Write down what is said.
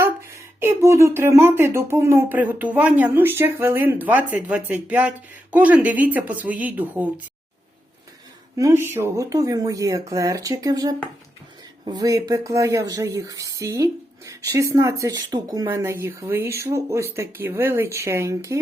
І буду тримати до повного приготування, ну, ще хвилин 20-25. Кожен дивіться по своїй духовці. Ну що, готові мої еклерчики вже. Випекла я вже їх всі. 16 штук у мене їх вийшло, ось такі величенькі.